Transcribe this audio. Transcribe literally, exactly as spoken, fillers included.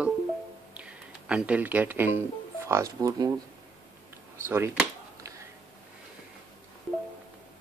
Until get in fast boot mode. Sorry.